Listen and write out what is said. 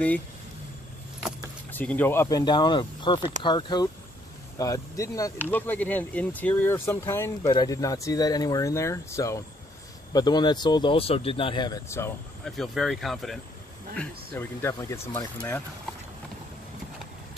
So you can go up and down, a perfect car coat. Did not, it looked like it had an interior of some kind, but I did not see that anywhere in there. So, but the one that sold also did not have it. So I feel very confident that we can definitely get some money from that.